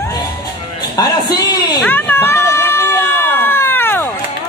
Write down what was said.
Ara sí! ¡Vamos!